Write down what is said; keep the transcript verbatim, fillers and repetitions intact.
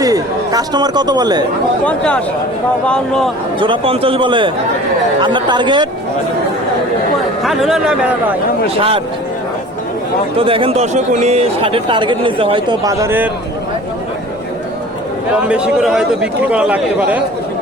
Customer কত বলে? পঞ্চাশ বাউন্ন। জোড়া পঞ্চাশ বলে। আপনার টার্গেট? ষাট হলে না বেড়া নয়। ষাট। তো দেখেন দর্শক, উনি ষাটের টার্গেট নিতে, হয়তো বাজারের কম বেশি করে হয়তো বিক্রি করা লাগতে পারে।